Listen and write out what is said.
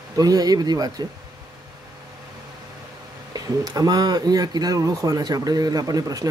તો અહીંયા એ બધી વાત છે. આમાં અહીંયા કિનારે ઓળખવાના છે આપણે, એટલે આપણને પ્રશ્ન.